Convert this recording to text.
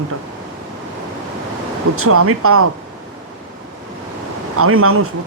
বুঝছো? আমি পাপ, আমি মানুষ।